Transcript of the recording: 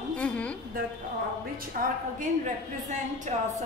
That which are again represent.